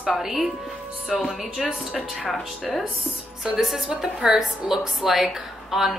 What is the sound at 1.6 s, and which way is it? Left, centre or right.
A woman's voice, centre.